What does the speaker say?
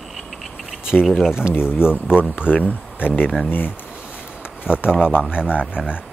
ชีวิตเราต้องอยู่บนผืนแผ่นดินอันนี้ เราต้องระวังให้มากนะ